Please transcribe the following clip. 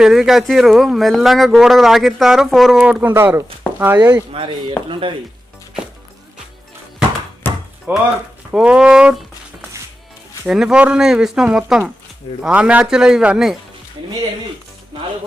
తెలివికి వచ్చిర్రు, మెల్లంగా గోడకు తాకిస్తారు, ఫోర్ కొట్టుకుంటారు. ఏయ్. మరి ఎట్లుంటది? ఫోర్. ఫోర్. ఎన్ని ఫోర్లు నీ విష్ణు మొత్తం ఆ మ్యాచ్లో ఇవి అన్నీ? 8 8 4.